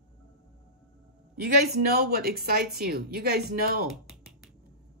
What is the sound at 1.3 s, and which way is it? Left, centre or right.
A woman's voice, right.